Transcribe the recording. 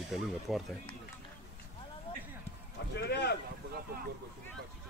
Pe lângă poartă.